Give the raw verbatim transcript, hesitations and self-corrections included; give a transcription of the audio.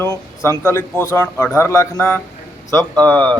સંકલિત પોષણ અઢાર લાખના, સબ.